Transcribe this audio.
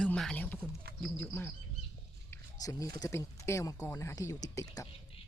ริ่มมาแล้วทุกคนยุงเยอะมาก ส่วนนี้ก็จะเป็นแก้วมังกรนะคะ ที่อยู่ติดๆกับ